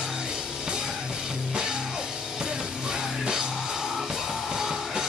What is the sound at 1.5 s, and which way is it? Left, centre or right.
Music, centre.